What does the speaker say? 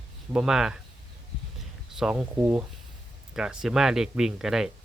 บ่มา สองคู่ ก็สิมาเลขวิ่งก็ได้